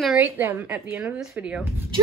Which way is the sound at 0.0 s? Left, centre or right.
Centre.